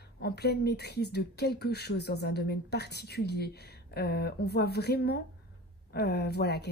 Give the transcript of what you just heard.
En pleine maîtrise de quelque chose dans un domaine particulier. On voit vraiment voilà,